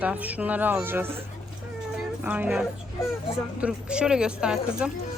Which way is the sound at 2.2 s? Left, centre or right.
Centre.